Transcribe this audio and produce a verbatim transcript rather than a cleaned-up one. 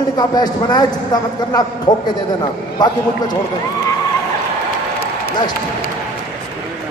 का बेस्ट बनाए, चिंता मत करना, ठोक के दे देना, बाकी मुझ पे छोड़ देना। नेक्स्ट।